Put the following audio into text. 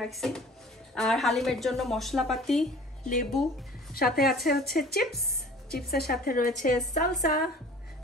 রাখছি। আর হালিমের জন্য মশলাপাতি, লেবু, সাথে আছে হচ্ছে চিপস, চিপসের সাথে রয়েছে সালসা।